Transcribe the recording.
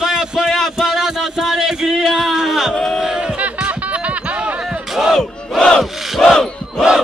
Vai apanhar para a nossa alegria.